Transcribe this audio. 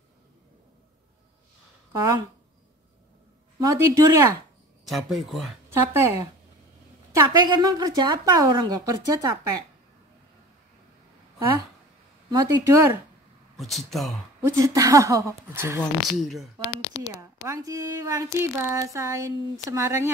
Kong, mau tidur ya? Capek gua. Capek ya? Capek emang kerja apa, orang nggak kerja capek? Hah? Mau tidur? 不知道。不知道。我就忘记了。忘记ya? 忘记 bahasain Semarangnya.